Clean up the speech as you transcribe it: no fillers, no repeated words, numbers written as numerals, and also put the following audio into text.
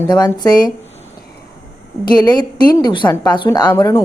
बांधवांचे गेले 3 दिवसांपासून आमरण.